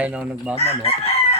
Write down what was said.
Na ako nagmamanok.